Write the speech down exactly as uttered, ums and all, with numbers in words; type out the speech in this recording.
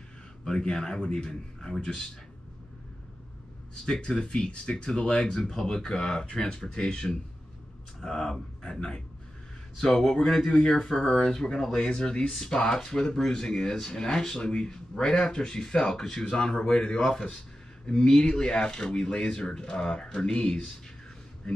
But again, I wouldn't even, I would just stick to the feet, stick to the legs in public uh, transportation um, at night. So what we're gonna do here for her is we're gonna laser these spots where the bruising is. And actually we, right after she fell, 'cause she was on her way to the office, immediately after we lasered, uh, her knees. And